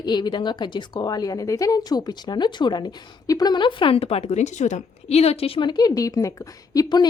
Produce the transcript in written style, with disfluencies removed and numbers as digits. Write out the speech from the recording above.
ఏ విధంగా కట్ చేసుకోవాలి అనేది అయితే నేను చూపించినాను, చూడండి. ఇప్పుడు మనం ఫ్రంట్ పార్ట్ గురించి చూద్దాం. ఇది వచ్చేసి మనకి డీప్ నెక్. ఇప్పుడు.